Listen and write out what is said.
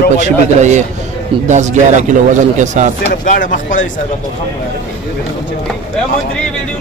पक्षी बिक रही है 10-11 किलो वजन के साथ।